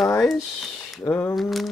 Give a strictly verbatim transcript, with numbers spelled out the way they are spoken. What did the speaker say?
Gleich. Ähm.